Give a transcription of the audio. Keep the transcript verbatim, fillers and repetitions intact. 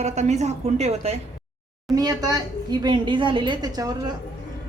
आता मी झाकून ठेवत आहे. मी आता ही भेंडी झालेली आहे, त्याच्यावर.